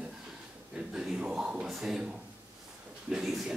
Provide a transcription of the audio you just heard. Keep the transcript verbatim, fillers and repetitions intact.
El pelirrojo acebo le dice.